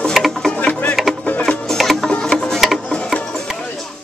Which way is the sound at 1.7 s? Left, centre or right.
Centre.